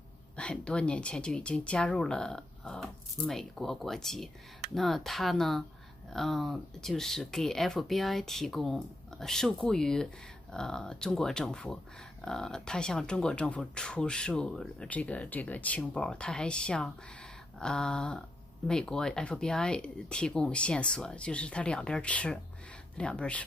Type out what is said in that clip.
很多年前就已经加入了美国国籍。那他呢，就是给 FBI 提供受雇于中国政府，他向中国政府出售这个情报，他还向美国 FBI 提供线索，就是他两边吃，两边吃。